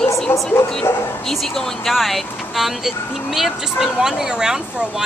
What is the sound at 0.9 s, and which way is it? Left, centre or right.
Speech, left.